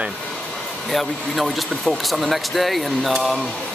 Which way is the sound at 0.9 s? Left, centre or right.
Centre.